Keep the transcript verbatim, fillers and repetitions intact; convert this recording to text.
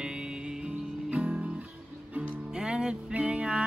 Anything I.